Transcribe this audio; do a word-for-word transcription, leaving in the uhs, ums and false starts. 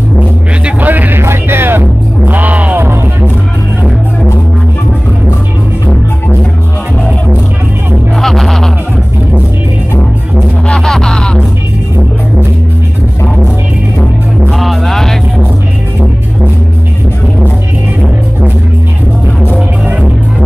Music quality right there. Oh. Ah, nice.